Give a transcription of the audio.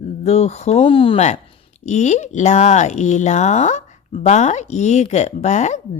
துஹும், இ லா இலா, ப ஈக் ப.